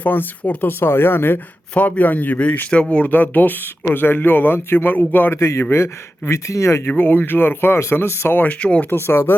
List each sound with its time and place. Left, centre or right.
0.0 s a man's voice: left
1.7 s a man's voice: left
5.4 s speech: left
6.9 s a man's voice: left
8.4 s a man's voice: left
8.9 s a man's voice: left